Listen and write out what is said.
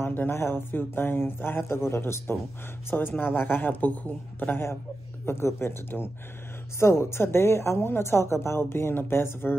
And then I have a few things. I have to go to the store. So it's not like I have buku, but I have a good bit to do. So today I want to talk about being the best version.